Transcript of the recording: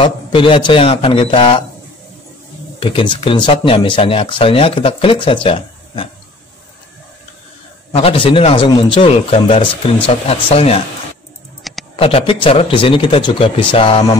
Pilih aja yang akan kita bikin screenshotnya, misalnya Excelnya, kita klik saja. Nah, maka di sini langsung muncul gambar screenshot Excelnya. Pada picture di sini kita juga bisa